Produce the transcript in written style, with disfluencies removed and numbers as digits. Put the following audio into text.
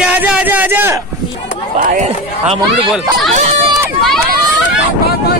आजा आजा आजा। हाँ मम्मी बोल।